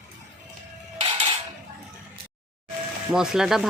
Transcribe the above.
মশলাটা।